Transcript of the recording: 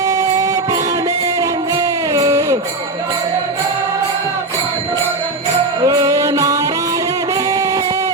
Pandurang Narayan.